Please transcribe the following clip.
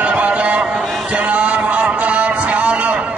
جناب آفتاب سيال.